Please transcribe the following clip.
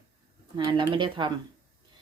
นานแล้วไม่ได้ทำ